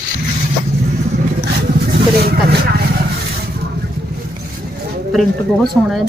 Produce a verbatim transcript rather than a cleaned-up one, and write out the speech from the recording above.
Grey colour, print بہت سوہنا ہے۔